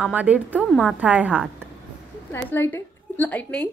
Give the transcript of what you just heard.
আমাদের তো মাথায় হাত। ফ্ল্যাশ লাইটে লাইট নেই।